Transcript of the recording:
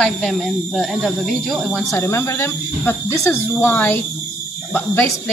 Type them in the end of the video once I remember them. But this is why Baseplate.